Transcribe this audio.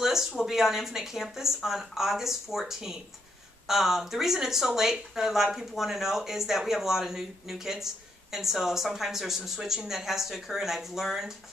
List will be on Infinite Campus on August 14th. The reason it's so late, a lot of people want to know, is that we have a lot of new kids, and so sometimes there's some switching that has to occur, and I've learned